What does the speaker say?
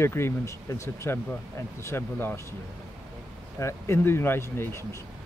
Agreements in September and December last year in the United Nations.